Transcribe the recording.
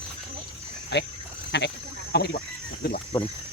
อะไร นั่นเองเอาไม่ดีกว่า ขึ้นดีกว่าต้นนี้